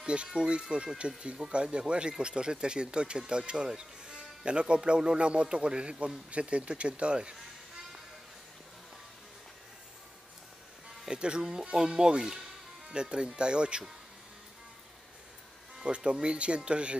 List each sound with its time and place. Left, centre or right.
0.0 s speech: right
11.1 s speech: centre
15.8 s speech: centre